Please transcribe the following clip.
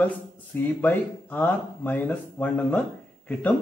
C by R minus 1 എന്ന് കിട്ടും.